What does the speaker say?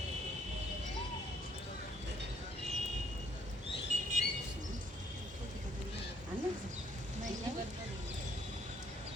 नाही.